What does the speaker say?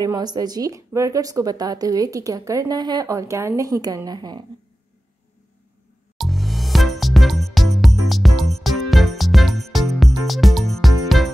मौसा जी वर्कर्स को बताते हुए कि क्या करना है और क्या नहीं करना है।